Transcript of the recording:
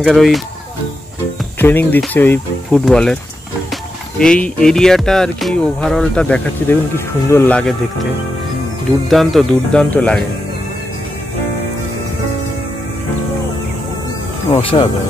ওই ট্রেনিং দিচ্ছে ওই ফুটবলের। এই এরিয়াটা আর কি ওভারঅলটা দেখাচ্ছি, দেখুন কি সুন্দর লাগে দেখতে, দুর্দান্ত দুর্দান্ত লাগে, অসাধারণ।